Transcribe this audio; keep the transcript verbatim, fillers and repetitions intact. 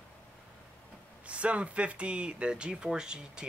seven fifty, the GeForce G T.